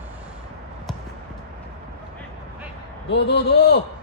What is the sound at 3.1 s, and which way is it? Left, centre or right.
Speech, left.